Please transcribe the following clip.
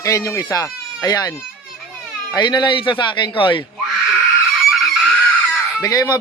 Akin yung isa. Ayan. Ayun na lang isa sa akin, Koy. Bigay mo.